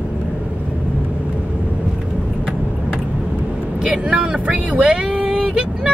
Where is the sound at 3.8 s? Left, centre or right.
Right.